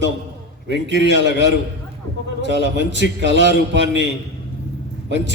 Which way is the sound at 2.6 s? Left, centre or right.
Right.